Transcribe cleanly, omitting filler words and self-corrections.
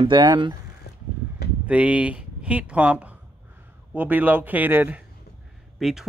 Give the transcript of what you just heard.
And then the heat pump will be located between.